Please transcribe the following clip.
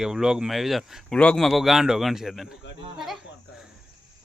કે વ્લોગમાં આવી જાવ, વ્લોગમાં કોઈ ગાંડો ગણશે તને.